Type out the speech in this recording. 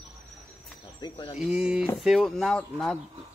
Tá bem cuidado. E seu, na